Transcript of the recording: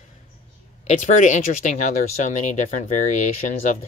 It's pretty interesting how there's so many different variations of